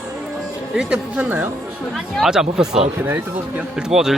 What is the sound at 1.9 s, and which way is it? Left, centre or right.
Speech, centre.